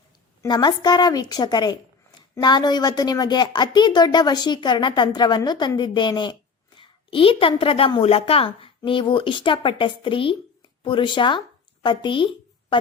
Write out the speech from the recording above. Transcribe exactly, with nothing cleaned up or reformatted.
ನಮಸ್ಕಾರ ವೀಕ್ಷಕರೇ, ನಾನು ಇವತ್ತು ನಿಮಗೆ ಅತಿ ದೊಡ್ಡ ವಶೀಕರಣ ತಂತ್ರವನ್ನು ತಂದಿದ್ದೇನೆ. ಈ ತಂತ್ರದ ಮೂಲಕ ನೀವು ಇಷ್ಟಪಟ್ಟ ಸ್ತ್ರೀ, ಪುರುಷ, ಪತಿ.